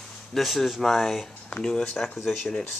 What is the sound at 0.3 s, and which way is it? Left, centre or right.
Speech, centre.